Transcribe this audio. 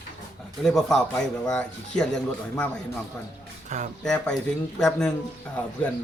ก็เลยบ่ฟ้าวไปแบบว่าสิเคลียร์เรื่องรถออกมาไว้ให้น้องก่อน ครับ แต่ไปถึงแป๊บหนึงเพื่อน